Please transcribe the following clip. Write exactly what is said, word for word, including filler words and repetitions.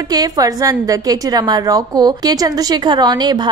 के फर्जंद के टी रामा राव को के चंद्रशेखर राव ने।